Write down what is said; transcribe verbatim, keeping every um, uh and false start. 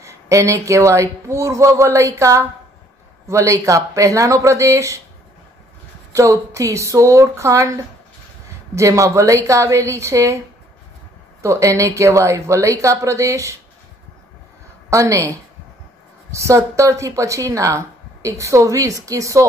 એને કહેવાય પૂર્વ વલયિકા, વલયિકા પહેલાનો પ્રદેશ. ચૌદથી સોળ ખંડ જેમાં વલયિકા આવેલી છે તો એને કહેવાય વલયિકા પ્રદેશ. અને સત્તરથી પછીના એકસો વીસ કે સો.